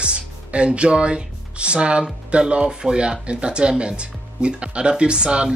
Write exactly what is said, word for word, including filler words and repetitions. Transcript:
Enjoy sound tailor for your entertainment with adaptive sound.